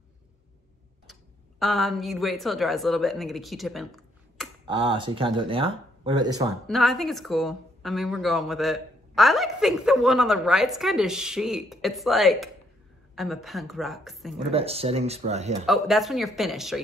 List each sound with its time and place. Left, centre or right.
1.6 s speech: centre
4.6 s speech: centre
6.7 s speech: centre
14.5 s speech: centre
15.6 s speech: centre